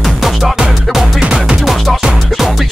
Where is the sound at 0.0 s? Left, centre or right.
Centre.